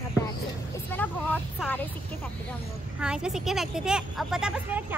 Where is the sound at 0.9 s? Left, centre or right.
Centre.